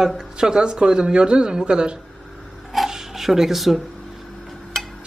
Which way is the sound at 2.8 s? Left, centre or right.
Centre.